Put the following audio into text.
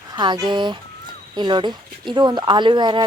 ಹಾಗೆ ಇಲ್ಲಿ ನೋಡಿ, ಇದು ಒಂದು ಆಲೋವೆರಾ.